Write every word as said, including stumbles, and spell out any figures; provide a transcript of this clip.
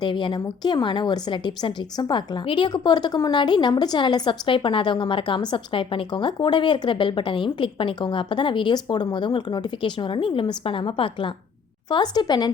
தேவையான முக்கியமான ஒரு சில டிப்ஸ் அண்ட் ட்ரிக்ஸும் பார்க்கலாம். வீடியோக்கு போகிறதுக்கு முன்னாடி நம்ம சேனலை சப்ஸ்கிரைப் பண்ணாதவங்க மறக்காமல் சப்ஸ்கிரைப் பண்ணிக்கோங்க. கூடவே இருக்கிற பெல் பட்டனையும் கிளிக் பண்ணிக்கோங்க. அப்போ தான் நான் வீடியோஸ் போடும்போது உங்களுக்கு நோட்டிஃபிகேஷன் வரும்னு நீங்களும் மிஸ் பண்ணாமல் பார்க்கலாம். ஃபர்ஸ்ட் டிப் என்னன்னு.